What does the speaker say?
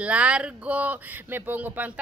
Largo, me pongo pantalones.